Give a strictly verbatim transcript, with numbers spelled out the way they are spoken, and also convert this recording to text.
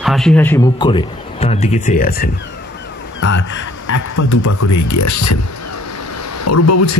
হাসি হাসি মুখ করে তার দিকে চেয়ে আছেন আর এক পা দুপা করে এগিয়ে আসছেন। অরূপবাবু।